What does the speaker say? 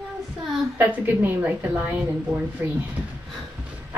That's a good name, like the lion in Born Free.